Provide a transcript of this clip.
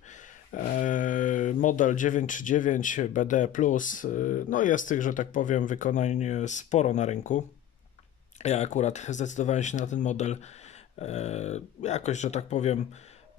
Model 939 BD+, no jest tych, że tak powiem, wykonań sporo na rynku. Ja akurat zdecydowałem się na ten model jakoś, że tak powiem,